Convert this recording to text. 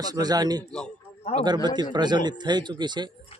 મજાની અગરબત્તી પ્રજ્વલિત થઈ ચૂકી છે.